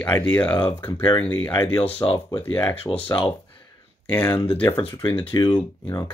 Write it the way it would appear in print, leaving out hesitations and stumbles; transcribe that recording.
Idea of comparing the ideal self with the actual self and the difference between the two,